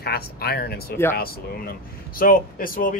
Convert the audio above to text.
Cast iron instead of cast aluminum. So this will be